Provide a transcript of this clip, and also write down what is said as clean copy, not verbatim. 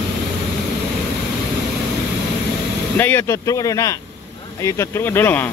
Ndak iyo tu truk ado nak. Iyo tu truk ado lah mah.